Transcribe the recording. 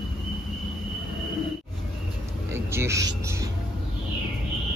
Exist.